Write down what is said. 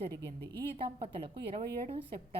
జరిగింది. ఈ దంపతులకు 27 సెప్టెంబర్.